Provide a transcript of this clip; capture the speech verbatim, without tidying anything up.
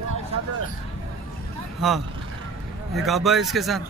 हाँ, ये गाबा है इसके साथ।